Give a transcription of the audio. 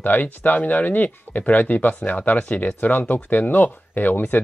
第1ターミナルにプライオリティパスね、新しいレストラン特典のお店。